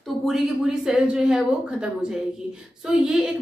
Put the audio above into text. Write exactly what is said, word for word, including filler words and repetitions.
तो पूरी की पूरी सेल जो है वो खत्म हो जाएगी। सो, ये एक।